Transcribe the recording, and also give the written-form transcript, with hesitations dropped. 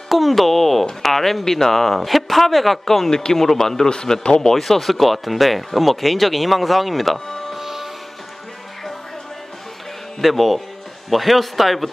조금 더 R&B나 힙합에 가까운 느낌으로 만들었으면 더 멋있었을 것 같은데 뭐 개인적인 희망사항입니다. 근데 뭐 헤어스타일부터.